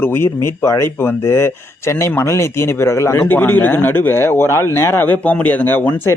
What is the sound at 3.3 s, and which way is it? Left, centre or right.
Speech, left.